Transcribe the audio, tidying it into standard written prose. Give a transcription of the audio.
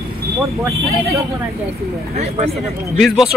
মোর বয়স 20 বছর। 20 বছর।